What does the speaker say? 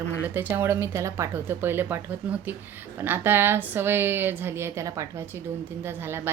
मुलं, त्याच्यामुळं मी त्याला पाठवते. पहिले पाठवत नव्हती, पण आता सवय झाली आहे त्याला पाठवायची. दोन तीनदा झाला.